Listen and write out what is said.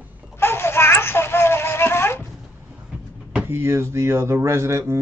Thank you, Josh. His name is Abraham. He is the resident